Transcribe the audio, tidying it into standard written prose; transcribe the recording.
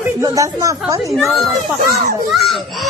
No, that's not funny. No, don't fucking do that shit.